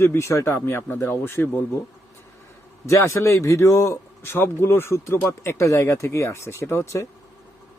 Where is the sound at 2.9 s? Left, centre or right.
Left.